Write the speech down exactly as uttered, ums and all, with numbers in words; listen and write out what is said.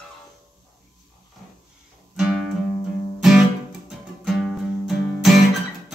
(no speech)